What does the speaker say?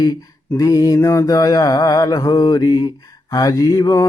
দীন দয়াল হরি আজীবন।